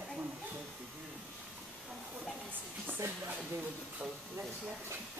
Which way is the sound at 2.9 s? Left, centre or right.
Right.